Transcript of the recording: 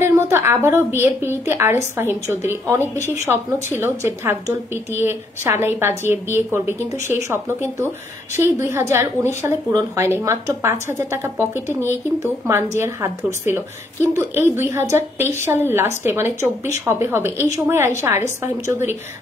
মতো আবারও বিয়ের পিঁড়িতে আর.এস. ফাহিম চৌধুরী। অনেক বেশি স্বপ্ন ছিল যে ঢাকঢোল পিটিয়ে সানাই বাজিয়ে বিয়ে করবে, কিন্তু সেই স্বপ্ন কিন্তু সেই 2019 সালে পূরণ হয়নি। মাত্র 5,000 টাকা পকেটে নিয়ে কিন্তু মানজিয়ার হাত ধরছিল। কিন্তু এই 2023 সালের লাস্টে, মানে 24 হবে হবে এই সময় আইসা আর.এস. ফাহিম চৌধুরী।